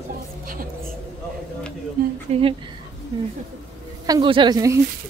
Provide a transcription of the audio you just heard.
안녕하세요. 한국어 잘하시네.